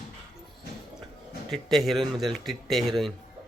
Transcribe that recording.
टिट्टे heroine मध्ये टिट्टे heroine.